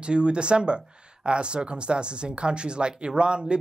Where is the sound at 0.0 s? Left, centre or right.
Right.